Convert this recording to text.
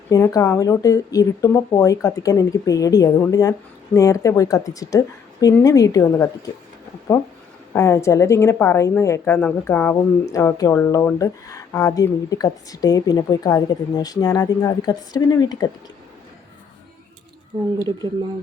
പിന്നെ കാവിലോട്ട് ഇരുട്ടുമ്പോൾ പോയി കത്തിക്കാൻ എനിക്ക് പേടിയാണ്. അതുകൊണ്ട് ഞാൻ നേരത്തെ പോയി കത്തിച്ചിട്ട് പിന്നെ വീട്ടിൽ വന്ന് കത്തിക്കും. അപ്പോൾ ചിലരിങ്ങനെ പറയുന്നത് കേൾക്കാം, നമുക്ക് കാവും ഒക്കെ ഉള്ളതുകൊണ്ട് ആദ്യം വീട്ടിൽ കത്തിച്ചിട്ടേ പിന്നെ പോയി കാവിൽ കത്തിക്കുന്നു. പക്ഷെ ഞാനാദ്യം കാവിൽ കത്തിച്ചിട്ട് പിന്നെ വീട്ടിൽ കത്തിക്കും. ഓം ഗുരു ബ്രഹ്മ.